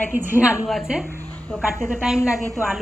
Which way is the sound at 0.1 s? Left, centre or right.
Right.